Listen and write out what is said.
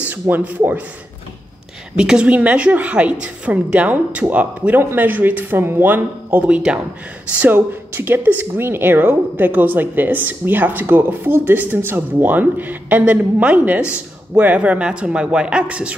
1/4. Because we measure height from down to up. We don't measure it from 1 all the way down. So to get this green arrow that goes like this, we have to go a full distance of 1 and then minus wherever I'm at on my y-axis.